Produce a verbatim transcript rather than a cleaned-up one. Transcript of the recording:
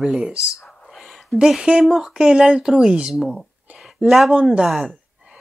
Dejemos que el altruismo, la bondad,